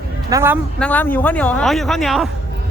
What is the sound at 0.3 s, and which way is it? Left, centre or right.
Speech, centre.